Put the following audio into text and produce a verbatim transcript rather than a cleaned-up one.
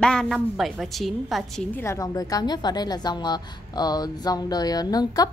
ba, năm, bảy và chín. Và chín thì là dòng đời cao nhất và đây là dòng uh, dòng đời uh, nâng cấp.